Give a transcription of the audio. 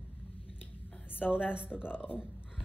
So that's the goal.